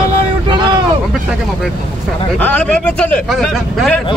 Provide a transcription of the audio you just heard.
పంపించండి.